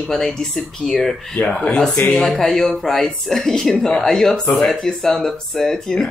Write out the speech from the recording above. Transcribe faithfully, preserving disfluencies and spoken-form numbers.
When I disappear, Yeah. Are you Who ask me okay? like, are you alright? You know, Yeah. are you upset? Perfect. You sound upset, you know.